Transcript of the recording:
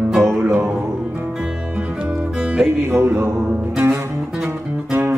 Hold on, baby, hold on.